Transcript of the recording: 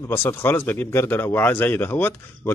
ببساطة خالص بجيب جردل أو وعاء زي دهوت.